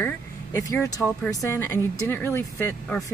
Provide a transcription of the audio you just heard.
If you're a tall person and you didn't really fit or feel